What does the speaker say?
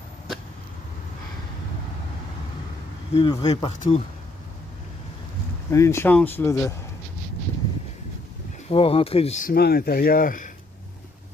Bien ouvrir partout. On a une chance là, de pouvoir rentrer du ciment à l'intérieur.